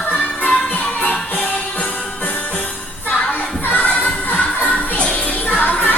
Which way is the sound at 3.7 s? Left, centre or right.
Left.